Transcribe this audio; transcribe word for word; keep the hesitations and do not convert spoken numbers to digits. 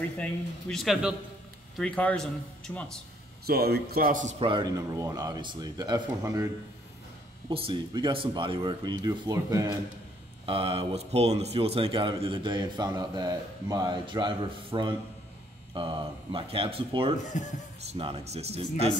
Everything. We just got to build three cars in two months. So, I mean, Klaus is priority number one, obviously. The F one hundred, we'll see. We got some body work. We need to do a floor pan. Uh, was pulling the fuel tank out of it the other day and found out that my driver front, uh, my cab support, it's non-existent. It's not Didn't